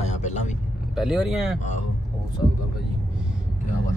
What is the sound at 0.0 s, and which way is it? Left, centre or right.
Vehicle, centre.